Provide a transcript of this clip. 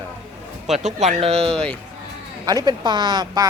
เปิดทุกวันเลย อันนี้เป็นปลา